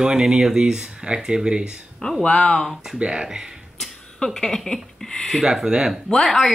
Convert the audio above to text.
Join any of these activities. Oh, wow. Too bad. Okay. Too bad for them. What are